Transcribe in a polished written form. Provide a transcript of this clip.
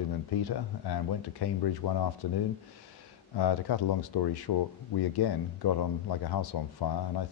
And Peter, and went to Cambridge one afternoon. To cut a long story short, we again got on like a house on fire, and I